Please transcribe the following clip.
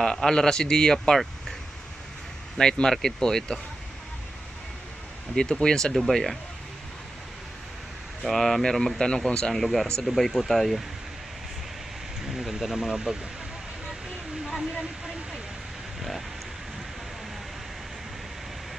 Al Rashidiya Park. Night market po ito. Dito po yan sa Dubai ah. Baka meron magtanong kung saan lugar. Sa Dubai po tayo. Ang ganda ng mga bag. Ah. Marami-rami pa rin kayo. Yeah.